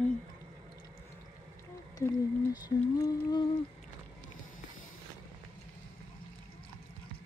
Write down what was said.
Tulog na siya.